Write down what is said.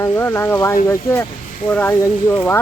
நாங்கள் வாங்கி வச்சு ஒரு 5 வாரம்.